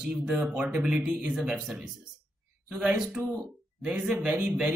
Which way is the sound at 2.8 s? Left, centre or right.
Centre.